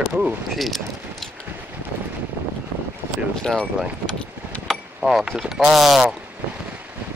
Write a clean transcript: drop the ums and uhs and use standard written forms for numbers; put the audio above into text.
Ooh, jeez. Let's see what it sounds like. Oh, it's just, oh.